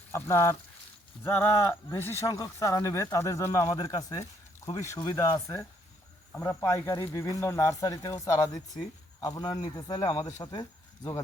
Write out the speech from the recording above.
আপনার যারা বেশি সংখ্যক চারা নেবে তাদের জন্য আমাদের কাছে খুবই সুবিধা আছে। আমরা পাইকারি বিভিন্ন নার্সারিতেও চারা দিচ্ছি। আপনারা নিতে চাইলে আমাদের সাথে যোগাযোগ।